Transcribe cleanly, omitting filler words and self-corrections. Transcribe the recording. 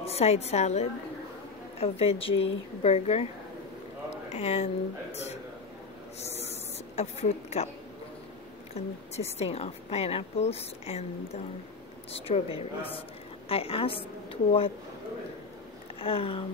Side salad, a veggie burger, and a fruit cup consisting of pineapples and strawberries. I asked what